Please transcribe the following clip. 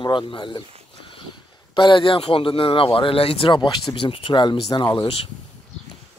Murad müəllim. Bələdiyyənin fondunda nə var? Elə icra başçısı bizim tutur əlimizdən alır.